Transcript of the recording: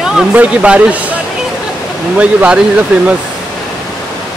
Mumbai की बारिश, मुंबई की बारिश is a famous.